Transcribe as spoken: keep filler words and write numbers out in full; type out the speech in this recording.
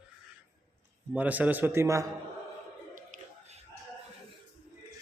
મારા સરસ્વતીમાં.